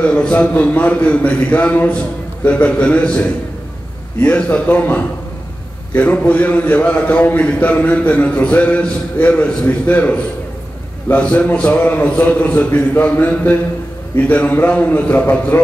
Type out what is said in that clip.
De los santos mártires mexicanos te pertenece, y esta toma, que no pudieron llevar a cabo militarmente nuestros seres héroes cristeros, la hacemos ahora nosotros espiritualmente y te nombramos nuestra patrona.